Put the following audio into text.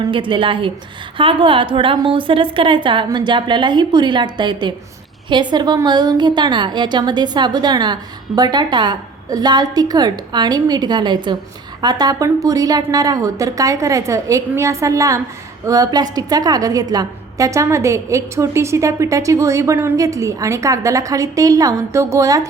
घेतलेला आहे. हा गोळा थोडा मऊसरच करायचा, म्हणजे आपल्याला ही पुरी लाटता येते. हे सर्व मळून घेताना याच्यामध्ये साबुदाणा, बटाटा, लाल तिखट आणि मीठ घालायचं. आता आपण पुरी लाटणार आहोत, तर काय करायचं, एक मी असा लांब प्लॅस्टिकचा कागद घेतला, त्याच्यामध्ये एक छोटीशी त्या पिठाची गोळी बनवून घेतली आणि कागदाला खाली तेल लावून तो गोळा.